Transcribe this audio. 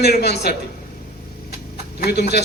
निर्माणसाठी तुम्ही तुमच्या.